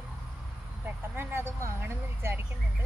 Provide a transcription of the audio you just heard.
പെട്ടെന്ന് തന്നെ അത് വാങ്ങണമെന്ന് വിചാരിക്കുന്നുണ്ട്.